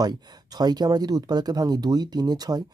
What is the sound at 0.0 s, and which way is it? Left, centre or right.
Speech, right.